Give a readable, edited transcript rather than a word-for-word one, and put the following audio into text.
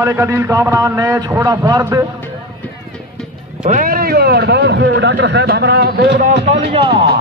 मलिक अदील कामरान नेच घोड़ा फर्द। वेरी गुड, बहुत खूब डॉक्टर साहब हमारा जोरदार तालियां।